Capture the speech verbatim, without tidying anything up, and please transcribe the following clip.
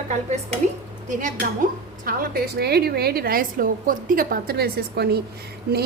కలిపేసుకొని తినేద్దాము. చాలా టేస్ట్. వేడి వేడి రైస్లో కొద్దిగా పచ్చడి వేసేసుకొని.